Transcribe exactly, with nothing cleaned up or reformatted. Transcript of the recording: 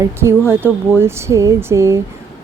আর কেউ হয়তো বলছে যে।